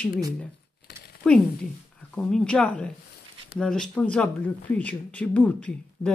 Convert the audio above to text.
Civile. Quindi, a cominciare dal responsabile ufficio tributi.